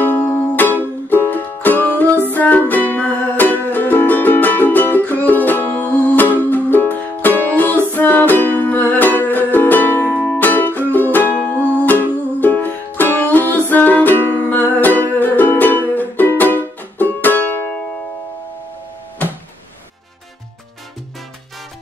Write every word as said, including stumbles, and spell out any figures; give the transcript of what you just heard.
Cruel summer, cruel, cruel summer, cruel, cruel summer.